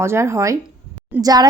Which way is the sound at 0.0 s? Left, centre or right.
Right.